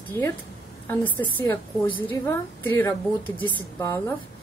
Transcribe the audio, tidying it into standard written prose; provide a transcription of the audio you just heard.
Лет. Анастасия Козырева, 3 работы, 10 баллов.